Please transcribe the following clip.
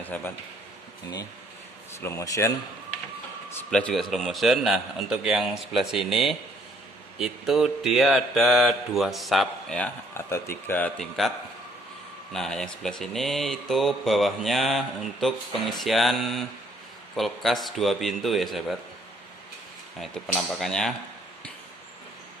Sahabat, ini slow motion, sebelah juga slow motion. Nah, untuk yang sebelah sini itu dia ada dua sub ya, atau tiga tingkat. Nah, yang sebelah sini itu bawahnya untuk pengisian kulkas dua pintu ya sahabat. Nah, itu penampakannya.